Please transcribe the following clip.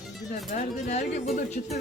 Güne verdin her gün bunu çıtır.